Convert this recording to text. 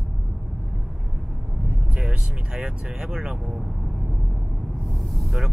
이제 열심히 다이어트를 해보려고.